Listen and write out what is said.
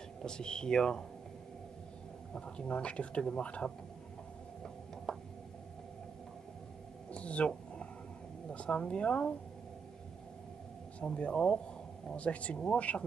Dass ich hier einfach die neuen Stifte gemacht habe. So, das haben wir. Das haben wir auch. 16 Uhr schaffen.